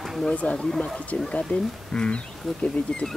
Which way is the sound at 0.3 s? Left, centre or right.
Left.